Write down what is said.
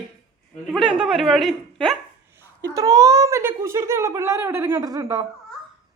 ഇവിടെ എന്താ പരിപാടി? ഇത്രയും വലിയ കുസൃതിയുള്ള പിള്ളേരെ എവിടെയെങ്കിലും കണ്ടിട്ടുണ്ടോ?